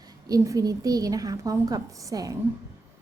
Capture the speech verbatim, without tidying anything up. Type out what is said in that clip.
Infinity นะคะ พร้อมกับแสง